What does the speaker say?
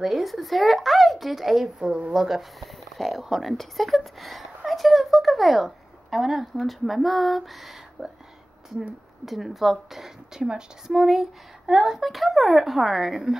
So I did a vlogger fail. Hold on 2 seconds. I did a vlogger fail. I went out to lunch with my mom. Didn't vlog too much this morning, and I left my camera at home.